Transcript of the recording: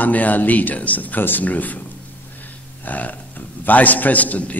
Pioneer leaders of Kosen-rufu. Vice President